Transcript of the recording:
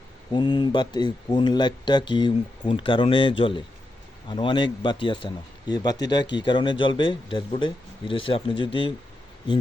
কোন বাতি, কোন লাইটটা কি কোন কারণে জ্বলে। আর অনেক বাতি আছে না, এই বাতিটা কী কারণে জ্বলবে ড্যাশবোর্ডে, এটা হচ্ছে আপনি যদি।